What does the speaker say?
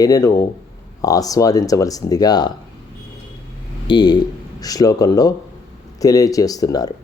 తేనెను ఆస్వాదించవలసిందిగా ఈ శ్లోకంలో తెలియచేస్తున్నారు.